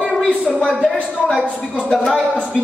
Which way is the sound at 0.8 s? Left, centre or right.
Left.